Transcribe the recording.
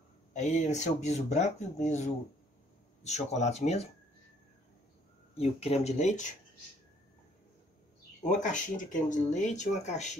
Aí vai ser o biso branco e o biso de chocolate mesmo. E o creme de leite. Uma caixinha de creme de leite, uma caixinha.